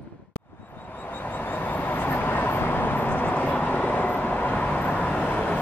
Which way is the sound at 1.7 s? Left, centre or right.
Left.